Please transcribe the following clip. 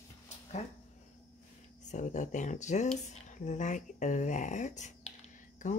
Okay. So we go down just like that. Go.